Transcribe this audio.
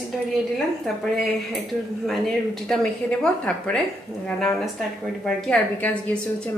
দিয়ে দিলাম, তারপরে একটু মানে রুটিটা মেখে নেবো, তারপরে রান্না বান্না স্টার্ট করে দেবো আর কি। আর বিকাশ গিয়েছে হচ্ছে।